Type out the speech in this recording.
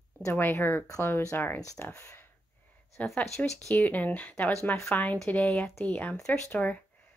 The way her clothes are and stuff. So I thought she was cute, and that was my find today at the thrift store.